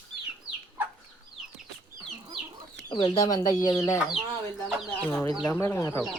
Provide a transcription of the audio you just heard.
വലുതാകുമ്പോ എന്താ ചെയ്യല്ലേ? വലുതാകുമ്പോ ഇടങ്ങേറാവും.